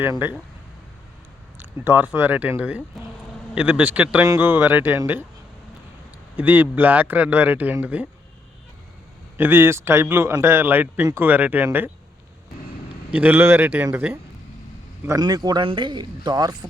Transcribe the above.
అండి. Dwarf variety అండి ఇది. ఇది బిస్కెట్ రంగు వెరైటీ అండి. ఇది black red variety అండి. ఇది స్కై బ్లూ అంటే light pink variety అండి. ఇది ఎల్లో వెరైటీ అండి. ఇది ఇవన్నీ కూడా అండి డార్ఫ్.